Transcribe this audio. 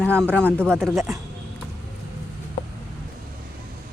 கனகாம்பரம் வந்து பார்த்துருங்க.